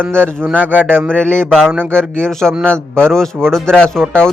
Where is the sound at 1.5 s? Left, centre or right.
Centre.